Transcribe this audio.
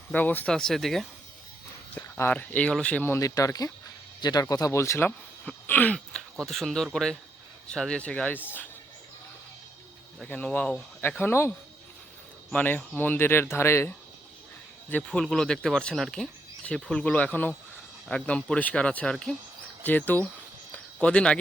ব্যবস্থা আছে এদিকে। আর এই হলো সেই মন্দিরটা আর কি, যেটার কথা বলছিলাম। কত সুন্দর করে সাজিয়েছে গাইস, দেখেন ওয়াও। এখনও মানে মন্দিরের ধারে যে ফুলগুলো দেখতে পাচ্ছেন আর কি, সেই ফুলগুলো এখনও একদম পরিষ্কার আছে আর কি, যেহেতু কদিন আগে।